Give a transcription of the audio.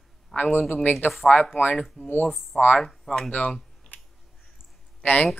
I'm going to make the fire point more far from the tank.